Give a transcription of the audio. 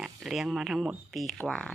เลี้ยงมาทั้งหมดปีกว่า